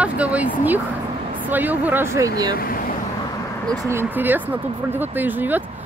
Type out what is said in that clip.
Каждого из них свое выражение. Очень интересно. Тут вроде кто-то и живет.